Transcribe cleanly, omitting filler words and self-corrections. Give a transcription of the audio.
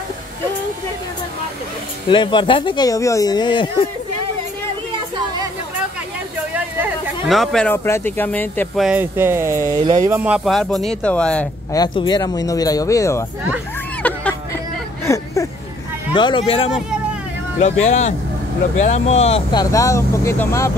Yo no sé qué fue el martes. Lo importante es que llovió, dice. Yo creo que ayer llovió y dije, No, pero prácticamente pues le íbamos a pasar bonito, ¿va? Allá estuviéramos y no hubiera llovido, ¿va? No, lo hubiéramos tardado un poquito más.